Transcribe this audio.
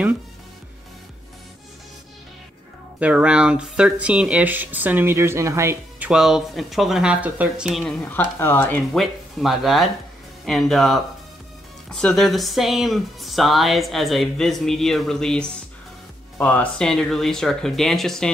They're around 13-ish centimeters in height, 12 and a half to 13 in width, my bad. And so they're the same size as a Viz Media release, standard release, or a Kodansha standard.